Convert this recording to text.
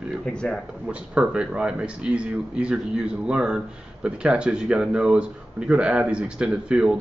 Exactly. Which is perfect, right? Makes it easier to use and learn. But the catch is you got to know is when you go to add these extended fields,